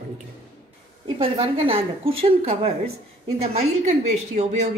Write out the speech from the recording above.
பண்ணிக்கிறேன். இப்போ இது பாருங்க, நான் இந்த குஷன் கவர்ஸ் இந்த மயில்கண் வேஷ்டியை உபயோகிச்சு.